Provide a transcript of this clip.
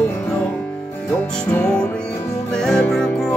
No, the old story will never grow.